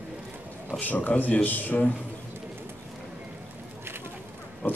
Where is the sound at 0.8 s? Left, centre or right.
Left.